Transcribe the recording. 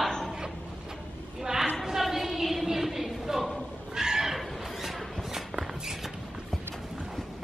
You asked for something, he didn't give it to you. Go.